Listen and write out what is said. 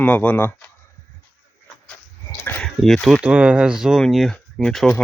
Вона. І тут ззовні нічого.